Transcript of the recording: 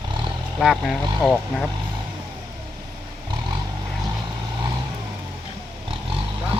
ลากนะครับออกนะครับ